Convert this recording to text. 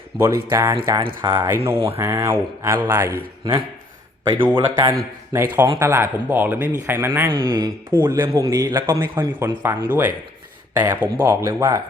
บริการการขายโนว์ฮาวอะไรนะ ไปดูละกันในท้องตลาดผมบอกเลยไม่มีใครมานั่งพูดเรื่องพวกนี้ แล้วก็ไม่ค่อยมีคนฟังด้วย แต่ผมบอกเลยว่า